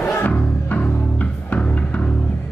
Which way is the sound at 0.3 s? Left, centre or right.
Left.